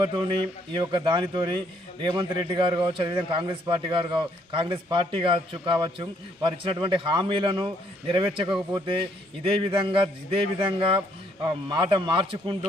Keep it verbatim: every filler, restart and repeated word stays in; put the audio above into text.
తోని ఈ యొక్క దానితోని రేవంత్ రెడ్డి గారు కావచ్చు, అదేవిధంగా కాంగ్రెస్ పార్టీ గారు కావ- కాంగ్రెస్ పార్టీ కావచ్చు కావచ్చు వారు ఇచ్చినటువంటి హామీలను నెరవేర్చకపోతే ఇదే విధంగా ఇదే విధంగా ఆ, మాట మార్చుకుంటూ.